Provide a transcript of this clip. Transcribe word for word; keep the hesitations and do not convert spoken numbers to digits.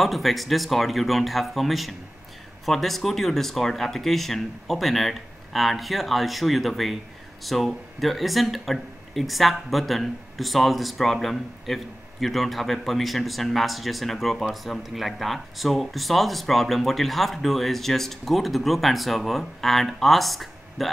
How to fix Discord you don't have permission. For this, go to your Discord application, open it, and here I'll show you the way. So there isn't an exact button to solve this problem if you don't have a permission to send messages in a group or something like that. So to solve this problem, what you'll have to do is just go to the group and server and ask the